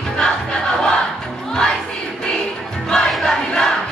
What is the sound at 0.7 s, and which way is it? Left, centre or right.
Music, centre.